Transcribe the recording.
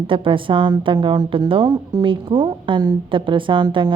ఎంత ప్రశాంతంగా ఉంటుందో మీకు అంత ప్రశాంతంగా.